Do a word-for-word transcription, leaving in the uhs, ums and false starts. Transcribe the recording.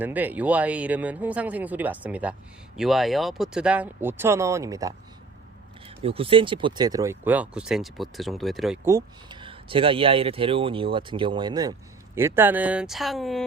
있는데 요 아이 이름은 홍상생술이 맞습니다. 요 아이요 포트당 오천 원입니다. 요 구 센티미터 포트에 들어있고요. 구 센티미터 포트 정도에 들어있고, 제가 이 아이를 데려온 이유 같은 경우에는 일단은 창